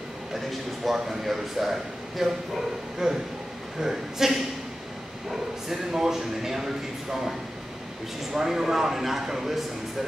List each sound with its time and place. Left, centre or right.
0.3 s speech: centre